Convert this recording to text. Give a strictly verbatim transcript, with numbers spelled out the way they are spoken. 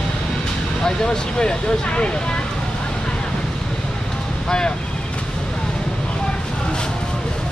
哎，这要四尾啊，这要四尾啊。哎呀。